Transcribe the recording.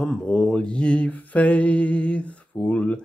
Come all ye faithful.